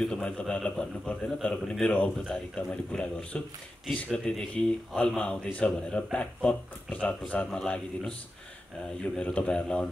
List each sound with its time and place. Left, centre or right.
0.0 s a man's voice: centre